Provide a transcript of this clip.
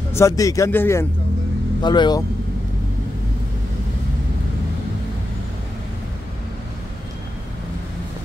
Santi, que andes bien. Hasta luego.